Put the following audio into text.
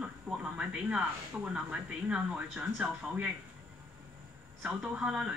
鄰國納米比亞，不過納米比亞外長就否認。首都哈拉雷。